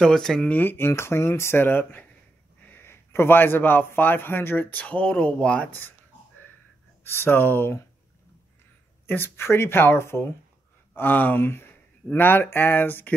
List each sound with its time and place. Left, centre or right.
0.0 s speech: centre
0.5 s speech: left
5.7 s speech: left
7.1 s speech: left
9.0 s speech: left